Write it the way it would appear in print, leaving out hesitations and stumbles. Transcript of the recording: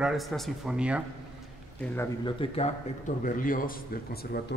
Esta sinfonía en la Biblioteca Héctor Berlioz del Conservatorio.